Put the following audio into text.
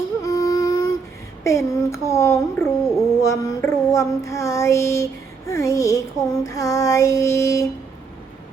เป็นของรวมรวมไทย ให้คงไทย